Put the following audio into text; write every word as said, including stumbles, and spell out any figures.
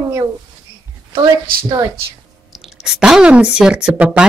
Точь-точь. Стало на сердце попа.